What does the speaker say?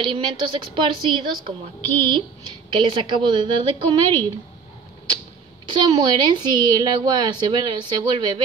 Alimentos esparcidos, como aquí, que les acabo de dar de comer y se mueren si el agua se vuelve.